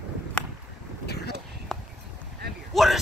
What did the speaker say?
What a